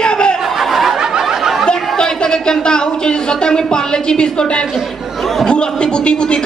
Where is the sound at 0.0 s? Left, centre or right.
Left.